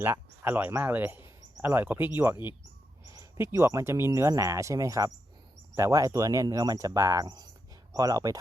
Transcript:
ละอร่อยมากเลย อร่อยกว่าพริกหยวกอีก พริกหยวกมันจะมีเนื้อหนาใช่ไหมครับ แต่ว่าไอตัวเนี้ยเนื้อมันจะบาง พอเราเอาไป